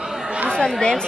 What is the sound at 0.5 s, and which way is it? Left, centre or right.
Speech, left.